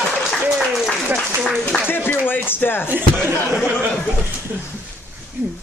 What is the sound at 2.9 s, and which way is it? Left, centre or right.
Speech, right.